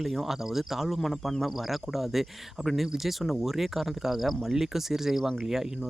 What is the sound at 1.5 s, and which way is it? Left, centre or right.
Speech, centre.